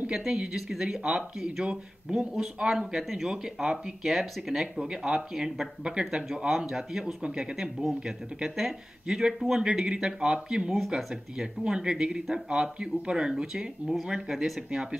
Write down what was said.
कहते हैं ये जिसके जरिए आपकी जो बूम उस आर्म को कहते हैं जो कि आपकी कैब से कनेक्ट हो गया आपकी एंड बकेट तक जो आर्म जाती है उसको हम क्या कहते हैं, बूम कहते हैं। तो कहते हैं ये जो है 200 डिग्री तक आपकी मूव कर सकती है, 200 डिग्री तक आपकी ऊपर और नीचे मूवमेंट कर दे सकते हैं आप।